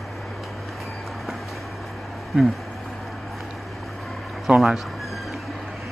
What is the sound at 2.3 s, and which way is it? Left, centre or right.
Speech, centre.